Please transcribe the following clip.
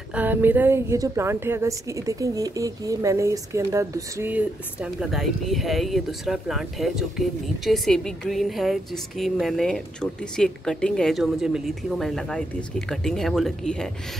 मेरा ये जो प्लांट है, अगर इसकी देखें, ये मैंने इसके अंदर दूसरी स्टेम लगाई हुई है। ये दूसरा प्लांट है जो कि नीचे से भी ग्रीन है, जिसकी मैंने छोटी सी एक कटिंग है जो मुझे मिली थी वो मैंने लगाई थी, इसकी कटिंग है वो लगी है।